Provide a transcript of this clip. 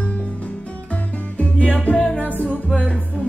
Y apenas su perfume.